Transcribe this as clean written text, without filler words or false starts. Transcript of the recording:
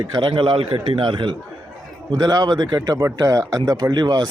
கரங்களால் கட்டினார்கள். முதலாவது கட்டப்பட்ட அந்த பள்ளிவாசல்.